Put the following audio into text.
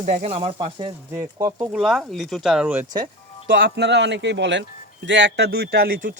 দেখেন আমার পাশে যে কতগুলা লিচু চারা রয়েছে। তো আপনারা অনেকেই বলেন যে একটা দুইটা লিচু।